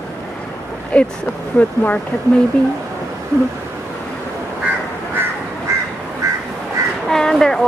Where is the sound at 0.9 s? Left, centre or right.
Centre.